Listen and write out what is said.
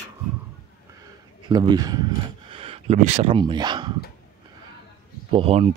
Lebih serem ya. Pohon.